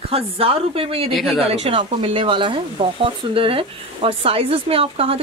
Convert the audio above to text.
1000 रुपए में ये देखिए कलेक्शन आपको मिलने वाला है, बहुत सुंदर है। और साइजेस में आप कहाँ तक?